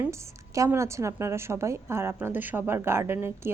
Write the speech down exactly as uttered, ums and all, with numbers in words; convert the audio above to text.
কেমন আছেন আপনারা সবাই? আর আপনাদের সবার গার্ডেনের কি